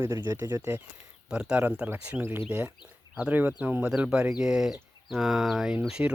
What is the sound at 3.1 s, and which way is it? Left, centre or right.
Speech, centre.